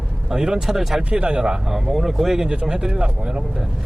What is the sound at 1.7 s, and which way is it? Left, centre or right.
Speech, centre.